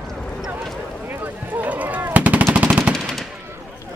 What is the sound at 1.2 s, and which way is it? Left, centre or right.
Gunshot, right.